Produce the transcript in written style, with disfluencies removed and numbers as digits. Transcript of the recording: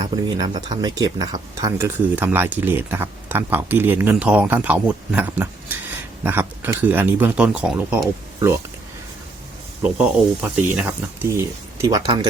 ครับนี้นะแต่ท่านไม่เก็บนะครับ ท่านก็คือทำลายกิเลสนะครับ ท่านเผากิเลสเงินทองท่านเผาหมดนะครับ นะครับ ก็คืออันนี้เบื้องต้นของหลวงพ่อ โอภาสีนะครับนะที่วัดท่านก็